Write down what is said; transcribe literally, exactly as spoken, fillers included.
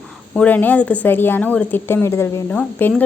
உடனே அதுக்கு சரியான ஒரு திட்டமிடுதல் வேண்டும். பெண்கள்.